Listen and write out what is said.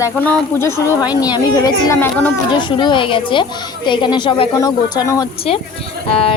এখনও পুজো শুরু হয়নি, আমি ভেবেছিলাম এখনও পুজো শুরু হয়ে গেছে। তো এখানে সব এখনও গোছানো হচ্ছে। আর।